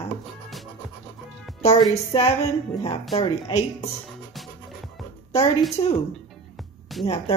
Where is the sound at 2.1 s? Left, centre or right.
Left.